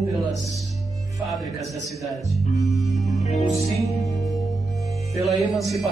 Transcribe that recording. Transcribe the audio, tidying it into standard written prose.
Pelas fábricas da cidade. O sim pela emancipação.